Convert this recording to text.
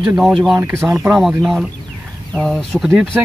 نوجوان کسان بھراواں دے نال سکھدیپ سنگھ۔